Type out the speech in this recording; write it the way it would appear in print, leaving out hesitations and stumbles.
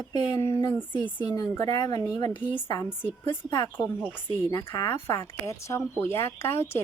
เป็น 1441 ก็ได้วันนี้วันที่ 30 พฤษภาคม 64 นะคะ ฝากแอดช่องปู่ย่า